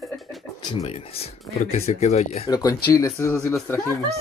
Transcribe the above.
Sin mayonesa, porque se quedó allá. Pero con chiles, esos sí los trajimos.